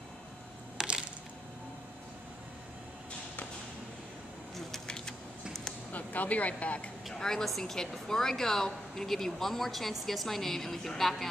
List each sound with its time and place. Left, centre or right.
0.7 s crushing: centre
4.6 s a sound: centre
5.9 s speech: left
7.2 s a woman's voice: centre